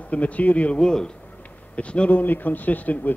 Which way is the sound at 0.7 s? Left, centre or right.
Centre.